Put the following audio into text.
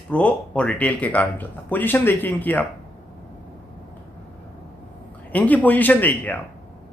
Pro और retail के कारण चलता है। पोजीशन देखिए इनकी आप, इनकी पोजीशन देखिए आप।